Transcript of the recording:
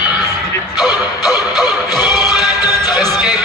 Escape.